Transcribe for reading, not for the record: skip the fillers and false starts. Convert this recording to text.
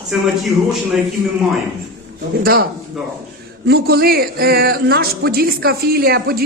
Це на ті гроші, на які ми маємо. Да. Да. Ну, коли наш подільська філія.